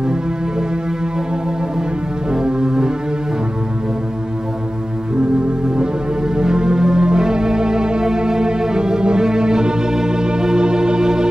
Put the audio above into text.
(no speech)